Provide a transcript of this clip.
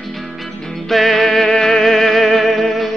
Ve.